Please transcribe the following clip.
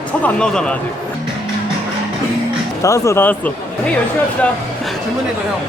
차도 안 나오잖아 아직. 다 왔어, 다 왔어. 회의 열심히 합시다. 주문해줘, 형.